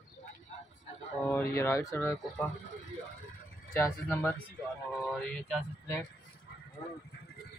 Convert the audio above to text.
और ये right side वाला कोपा चैसिस नंबर और ये चैसिस प्लेट।